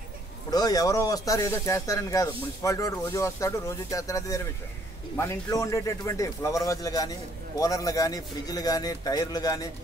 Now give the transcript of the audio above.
ఇప్పుడు ఎవరో వస్తారు ఏదో చేస్తారని కాదు, మున్సిపాలిటీ వాడు రోజు వస్తాడు, రోజు చేస్తాడు, అది వేరే విషయం. మన ఇంట్లో ఉండేటటువంటి ఫ్లవర్ వాజ్లు కానీ, కూలర్లు కానీ, ఫ్రిడ్జ్లు కానీ, టైర్లు కానీ.